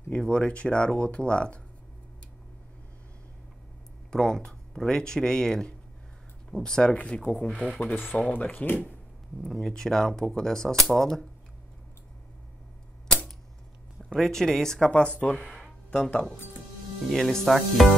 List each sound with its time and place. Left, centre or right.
0.1 s speech: centre
4.1 s speech: centre
7.2 s speech: left
9.4 s speech: centre
14.0 s speech: centre
14.9 s speech: left
17.0 s speech: centre